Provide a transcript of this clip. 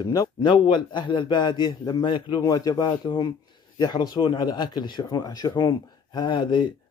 من أول أهل البادية لما يأكلون وجباتهم يحرصون على أكل شحوم هذه.